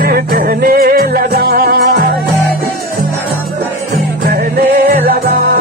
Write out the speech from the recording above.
कहने लगा, कहने लगा।